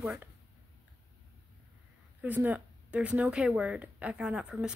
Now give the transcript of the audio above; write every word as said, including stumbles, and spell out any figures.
Word. There's no there's no K word. I found out from Miss.